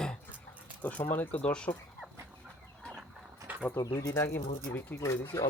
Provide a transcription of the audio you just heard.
তো সম্মানিত দর্শক, গত 2 দিন আগে মুরগি বিক্রি করে দিয়েছি।